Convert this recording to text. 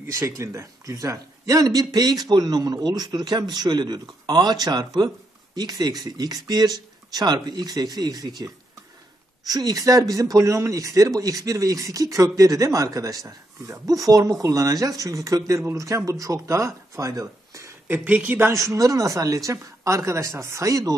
Şeklinde. Güzel. Yani bir px polinomunu oluştururken biz şöyle diyorduk. A çarpı x eksi x1 çarpı x eksi x2. Şu x'ler bizim polinomun x'leri. Bu x1 ve x2 kökleri değil mi arkadaşlar? Güzel. Bu formu kullanacağız. Çünkü kökleri bulurken bu çok daha faydalı. Peki ben şunları nasıl halledeceğim? Arkadaşlar sayı doğru.